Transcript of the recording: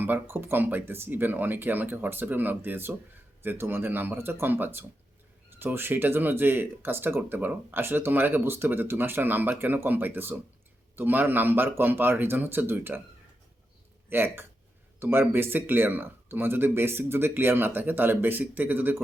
Number খুব কম পাইতেছি। Even অনেকে আমাকে হোয়াটসঅ্যাপে নক দিয়েছো যে তোমাদের নাম্বার হচ্ছে কম পাচ্ছ। তো সেইটার জন্য যে কাজটা করতে পারো, আসলে তোমার আগে বুঝতে হবে যে তুমি আসলে নাম্বার কেন কম পাইতেছো। তোমার নাম্বার কম পাওয়ার রিজন হচ্ছে দুইটা। এক, তোমার বেসিক ক্লিয়ার না। তোমার যদি বেসিক ক্লিয়ার না থাকে, তাহলে বেসিক থেকে যদি